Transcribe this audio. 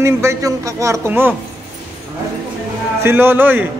Invite yung kakwarto mo. Si Loloy.